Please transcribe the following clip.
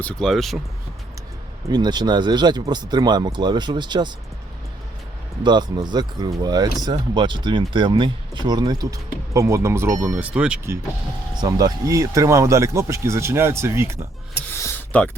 Цю клавішу. Він починає заїжджати, ми просто тримаємо клавішу весь час. Дах у нас закривається. Бачите, він темний, чорний тут, по-модному зробленої стоечки, сам дах. І тримаємо далі кнопочки, зачиняються вікна. Так.